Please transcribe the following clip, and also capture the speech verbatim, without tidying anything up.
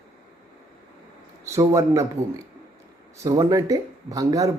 సువర్ణ భూమి. సువర్ణ అంటే బంగారు.